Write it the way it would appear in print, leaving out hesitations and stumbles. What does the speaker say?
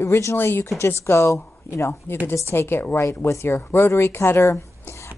Originally, you could just go, you could just take it right with your rotary cutter.